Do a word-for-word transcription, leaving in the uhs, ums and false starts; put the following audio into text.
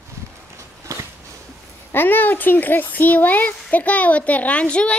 Она очень красивая, такая вот оранжевая.